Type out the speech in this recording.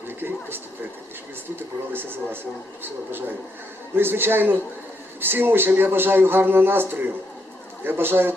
В який поступити. І щоб інститути боролися за вас. Я вам всього бажаю. Ну і, звичайно, всім учням я бажаю гарного настрою. Я бажаю.